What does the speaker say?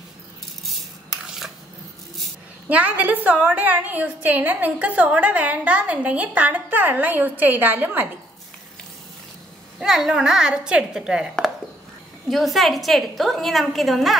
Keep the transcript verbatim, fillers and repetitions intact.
ഞാൻ ഇതിൽ സോഡയാണ് യൂസ് ചെയ്യുന്നത്. നിങ്ങൾക്ക് സോഡ വേണ്ടാന്നുണ്ടെങ്കിൽ തണുത്ത വെള്ളം യൂസ് ചെയ്താലും മതി. നല്ലോണം അരച്ചെടുത്തിട്ട് വരാം. ജ്യൂസ് അരിച്ചെടുത്തു. ഇനി നമുക്കിതൊന്ന്